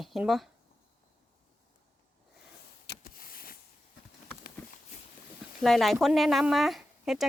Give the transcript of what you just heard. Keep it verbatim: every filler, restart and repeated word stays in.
เห็นบ่ หลาย ๆ คนแนะนำมาเฮ็ดจั